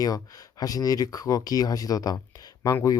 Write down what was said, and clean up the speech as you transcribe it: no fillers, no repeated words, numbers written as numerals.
하신 일이 크고 기이하시도다. 만국이.